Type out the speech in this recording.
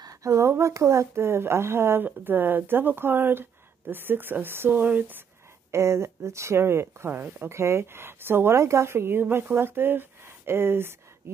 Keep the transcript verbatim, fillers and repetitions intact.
Hello, my collective. I have the Devil card, the Six of Swords, and the Chariot card, okay? So what I got for you, my collective, is